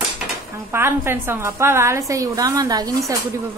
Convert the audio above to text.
அங்க பாருங்க ஃப்ரெண்ட்ஸ், அவங்க அப்பா வேலை செய்ய விடாம அந்த அக்னிஷா கூட்டி போய்.